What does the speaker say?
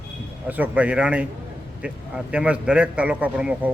અશોકભાઈ હિરાણી તેમજ દરેક તાલુકા પ્રમુખો.